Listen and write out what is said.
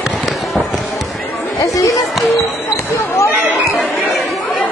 Es ist.